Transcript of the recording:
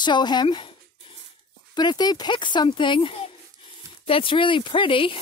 Show him. But if they pick something that's really pretty,